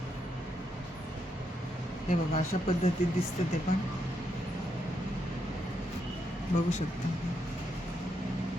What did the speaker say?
हे बघा, अशा पद्धतीत दिसतं ते पण बघू शकता.